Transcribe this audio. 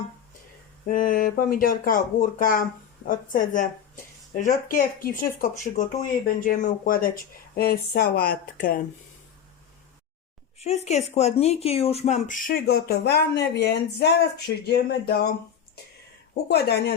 Pomidorka, ogórka, odcedzę rzodkiewki, wszystko przygotuję i będziemy układać sałatkę. Wszystkie składniki już mam przygotowane, więc zaraz przejdziemy do układania.